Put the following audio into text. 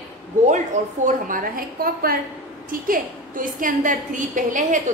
Gold और 4 हमारा है कॉपर, ठीक है। तो इसके अंदर 3 पहले है तो।